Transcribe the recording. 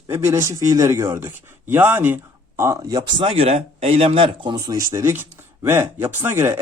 Ve birleşik fiilleri gördük. Yani yapısına göre eylemler konusunu işledik ve yapısına göre.